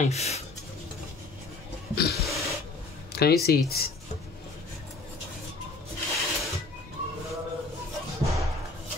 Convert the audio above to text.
Knife. Can you see it?